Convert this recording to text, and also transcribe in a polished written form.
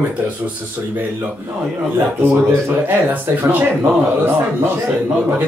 Mettere sullo stesso livello. No, io non metto la tua sullo stesso. La stai facendo, no, lo stai dicendo, perché